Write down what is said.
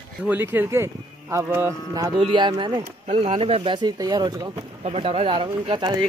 होली खेल के अब नहा धो लिया है मैंने, मतलब नहाने में वैसे ही तैयार हो चुका हूँ। अब मैं डरा जा रहा हूँ, इनका चाचा।